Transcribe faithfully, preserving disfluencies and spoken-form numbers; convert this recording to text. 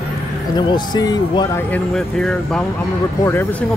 And then we'll see what I end with here. But I'm, I'm gonna record every single